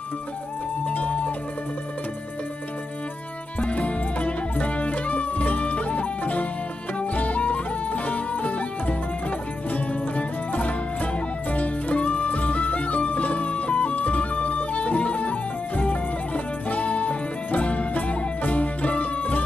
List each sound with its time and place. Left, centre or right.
0.8 s music: left
3.7 s music: left